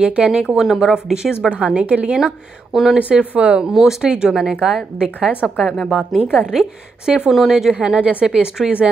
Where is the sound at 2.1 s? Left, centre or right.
Centre.